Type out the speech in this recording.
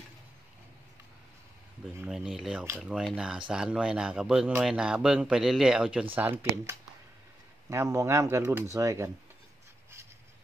เบิ่งหน่วยนี้แล้วก็หน่วยหน้า สานหน่วยหน้าก็เบิ่งหน่วยหน้า เบิ่งไปเรื่อยๆ เอาจนสานเป็น งามบ่งามก็ลุ้นซอยกัน